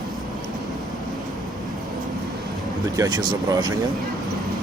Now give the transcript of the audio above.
Дитяче зображення.